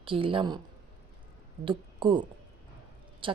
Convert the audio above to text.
కిలం, దుక్కు.